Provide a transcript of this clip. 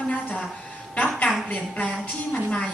น่าจะรับการเปลี่ยนแปลงที่มันมา